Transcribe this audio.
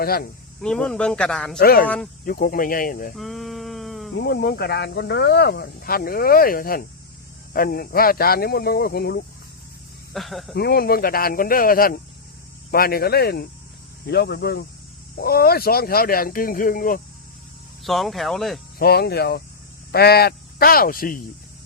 ท่าน นิมนต์เบิ่งกระดานซะก่อน อยู่กกไม้ไงเห็นไหม อืม นิมนต์เมืองกระดานก่อนเด้อท่านเอ้ยว่าท่าน อันพระอาจารย์นิมนต์เมืองไว้คนลุก นิมนต์เมืองกระดานก่อนเด้อว่าท่าน มานี่ก็เล่นเลี้ยวไปเบิ่งโอ้ยสองแถวแดงจึงคืงดู สองแถวเลย สองแถว894